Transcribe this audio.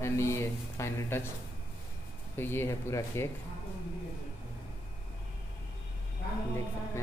And ये final touch. तो ये है पूरा केक, देख सकते हैं।